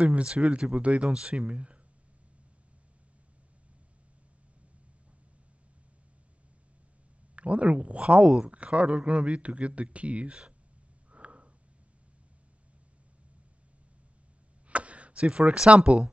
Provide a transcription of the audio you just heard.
Invincibility, but they don't see me. I wonder how hard it's gonna be to get the keys. See, for example,